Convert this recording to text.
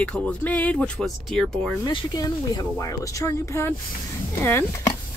Vehicle was made, which was Dearborn, Michigan. We have a wireless charging pad, and